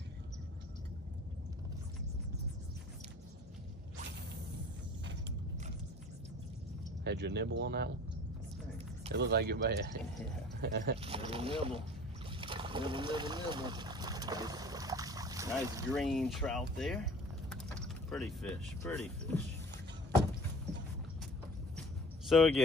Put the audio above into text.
Had you a nibble on that one? It looked like it may. Yeah. Nibble, nibble. Nibble, nibble, nibble. Nice green trout there. Pretty fish, pretty fish. So again,